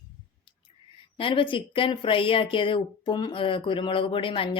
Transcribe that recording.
ഞാനിപ്പോൾ chicken fry ആക്കിയത് ഉപ്പും കുരുമുളക് പൊടി മഞ്ഞൾ.